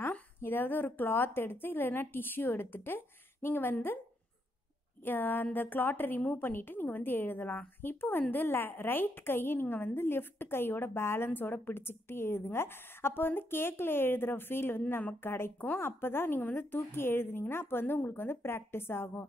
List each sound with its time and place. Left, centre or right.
0.4 s a woman's voice: left
5.0 s a woman's voice: left